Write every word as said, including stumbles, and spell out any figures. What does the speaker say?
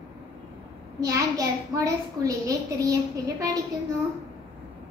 ഞാൻ Gulf model സ്കൂളിലെ three എഫിൽ പഠിക്കുന്നു.